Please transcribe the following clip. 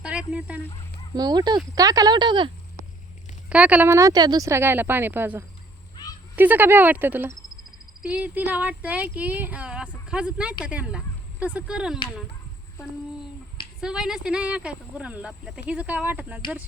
परत नेताना. मग उठव काकाला, उठव ग काकाला, म्हणा त्या दुसऱ्या गायला पाणी पाजा. तिचं का भ्या वाटतंय तुला? ती तिला वाटतंय की असं खाजत नाहीत का त्यांना, तसं करण म्हणून. पण सवय नसते ना एका एका गुरांना आपल्या. तर हिचं काय वाटत नाही जर.